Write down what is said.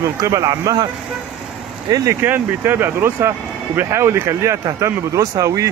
من قبل عمها اللي كان بيتابع دروسها وبيحاول يخليها تهتم بدروسها.